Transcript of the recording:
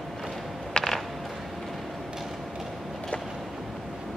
(no speech)